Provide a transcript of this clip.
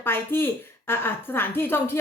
ไปที่สถานที่ท่องเที่ยว